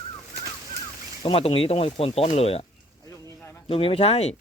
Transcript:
ต้องมาตรงนี้ต้องมาโคนต้นเลยอ่ะ ไอ้ลูกนี้ใช่ไหม ลูกนี้ไม่ใช่